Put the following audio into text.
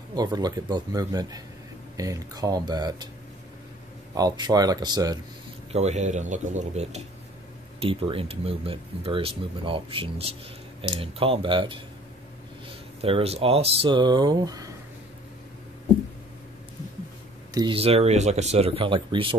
Overlook at both movement and combat. I'll try, like I said, go ahead and look a little bit deeper into movement and various movement options and combat. There is also these areas, like I said, are kind of like resource.